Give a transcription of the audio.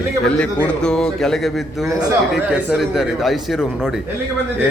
ಎಲ್ಲಿ ಕುಡ್ದು ಕೆಳಗೆ ಬಿದ್ದು ಇಡೀ ಕೆಸರಿದ್ದಾರೆ. ಇದು ಐಸಿ ರೂಮ್ ನೋಡಿ.